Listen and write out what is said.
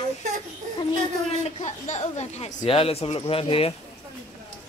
Can you come and look at the other pets? Yeah, let's have a look round here.